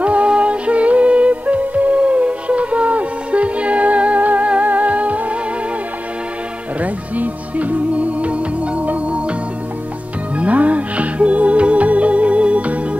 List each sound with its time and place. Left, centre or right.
0.0 s music: right
6.8 s music: right
10.3 s music: right